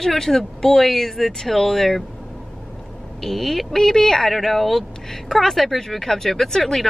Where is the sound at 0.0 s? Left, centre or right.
Centre.